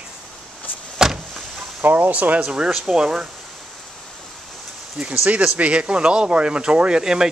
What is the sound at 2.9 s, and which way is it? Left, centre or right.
Speech, centre.